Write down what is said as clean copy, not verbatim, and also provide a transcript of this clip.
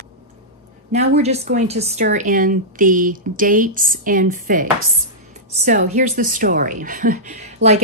Now we're just going to stir in the dates and figs. So here's the story. Like